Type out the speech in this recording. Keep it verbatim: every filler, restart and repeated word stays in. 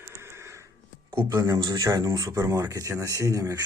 Купленим в звичайному супермаркеті насінням. Якщо